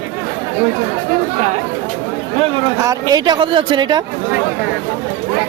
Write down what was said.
আর এইটা কত যাচ্ছেন এটা?